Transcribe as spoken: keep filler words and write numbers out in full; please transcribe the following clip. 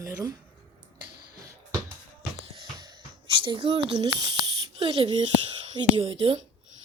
İşte gördünüz, böyle bir videoydu.